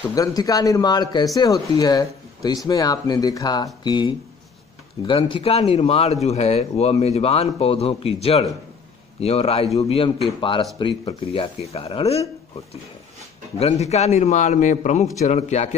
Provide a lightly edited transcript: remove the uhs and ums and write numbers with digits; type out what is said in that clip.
तो ग्रंथिका निर्माण कैसे होती है? तो इसमें आपने देखा कि ग्रंथिका निर्माण जो है वह मेजबान पौधों की जड़ एवं राइजोबियम के पारस्परिक प्रक्रिया के कारण होती है। ग्रंथिका निर्माण में प्रमुख चरण क्या क्या?